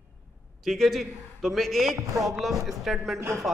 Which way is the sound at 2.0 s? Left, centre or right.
Right.